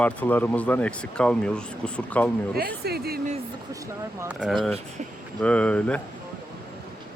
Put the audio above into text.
Martılarımızdan eksik kalmıyoruz, kusur kalmıyoruz. En sevdiğimiz kuşlar martı. Evet, böyle.